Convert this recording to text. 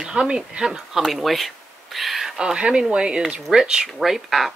Hemingway. Hemingway is Rich Ripe.